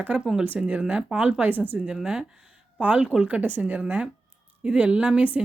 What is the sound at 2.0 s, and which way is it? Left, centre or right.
Speech, centre.